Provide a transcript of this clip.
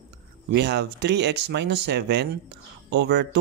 We have 3x minus 7 over